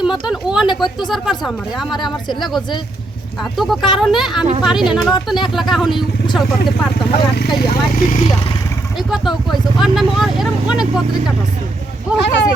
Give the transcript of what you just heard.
মতন ও অনেক অত্যাচার করছে আমারে আমার ছেলে গো যে তোকে কারণে আমি পারি না, নাহলে অত 1 লাখ এখনই উসাল করতে পারতাম, আটকাইয়া মারপিট দিয়া এই কথাও কইছে। ওর নামে এরকম অনেক পত্রিকা আছে, বহুত আছে।